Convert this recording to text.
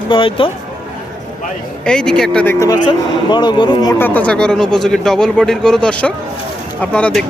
হয়তো। এই দিকে একটা দেখতে পাচ্ছেন বড় গরু, মোটা তাজাকরণ উপযোগী ডবল বডির গরু। দর্শক আপনারা দেখতে।